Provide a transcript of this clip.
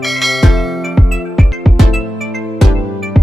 (no speech)